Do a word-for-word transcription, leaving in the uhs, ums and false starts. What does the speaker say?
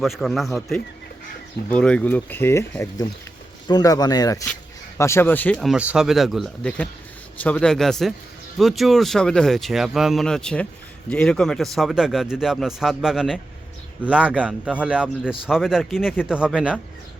বয়স্ক না হতেই বড়ইগুলো খেয়ে একদম টোন্ডা বানিয়ে রাখছে। পাশাপাশি আমার সবেদাগুলো দেখেন, সবেদা গাছে প্রচুর সবেদা হয়েছে। আপনার মনে হচ্ছে যে এরকম একটা সবেদা গাছ যদি আপনার ছাদ বাগানে লাগান, তাহলে আপনাদের সবেদার কিনে খেতে হবে না।